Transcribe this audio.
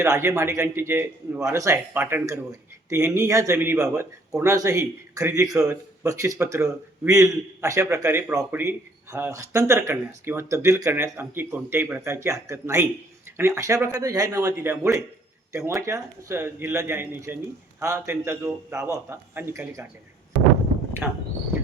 राजे महाडिकांचे जे वारस आहेत पाटणकर वगैरे, ते यांनी ह्या जमिनीबाबत कोणाचंही खरेदी खत, बक्षीसपत्र, विल अशा प्रकारे प्रॉपर्टी हस्तांतर करण्यास किंवा तब्दील करण्यास आमची कोणत्याही प्रकारची हरकत नाही. आणि अशा प्रकारचा जाहीरनामा दिल्यामुळे तेव्हाच्या जिल्हा न्यायाधीशांनी हा त्यांचा जो दावा होता हा निकाली काढलेला आहे. हां.